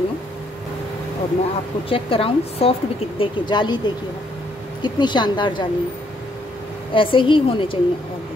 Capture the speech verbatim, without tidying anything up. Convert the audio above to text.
और मैं आपको चेक कराऊं, सॉफ्ट भी देखिए, जाली देखिए कितनी शानदार जाली है, ऐसे ही होने चाहिए। और।